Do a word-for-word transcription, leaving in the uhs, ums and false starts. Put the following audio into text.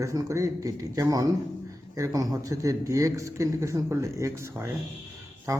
করি ডিটি। যেমন এরকম হচ্ছে যে ডিএক্সকে ইন্টিগ্রেশন করলে এক্স হয়। তাহলে।